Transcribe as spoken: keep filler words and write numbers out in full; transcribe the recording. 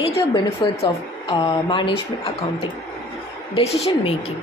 Major benefits of uh, management accounting. Decision making.